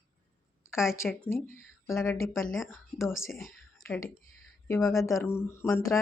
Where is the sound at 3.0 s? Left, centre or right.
Centre.